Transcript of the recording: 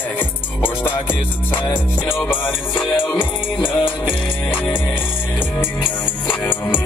Horse stock is attached. Ain't nobody tell me nothing. You can't tell me.